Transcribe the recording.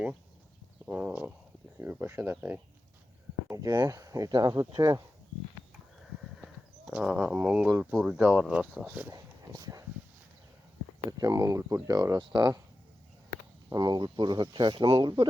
দেখি ওই পাশে দেখাই। যে এটা হচ্ছে মঙ্গলপুর যাওয়ার রাস্তা, সরি, হচ্ছে মঙ্গলপুর যাওয়ার রাস্তা। মঙ্গলপুর হচ্ছে আসলে মঙ্গলপুর।